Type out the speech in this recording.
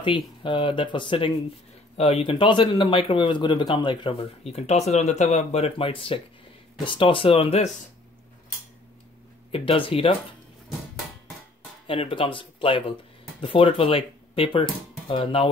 That was sitting, you can toss it in the microwave, it's going to become like rubber. You can toss it on the tawa, but it might stick. Just toss it on this, it does heat up and it becomes pliable. Before it was like paper, now